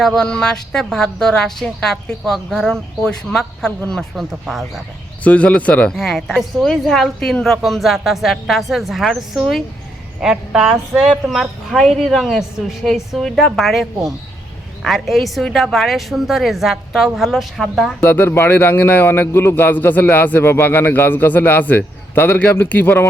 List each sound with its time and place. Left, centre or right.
0.0 s a woman's voice: centre
5.2 s a woman's voice: centre
18.0 s a man's voice: left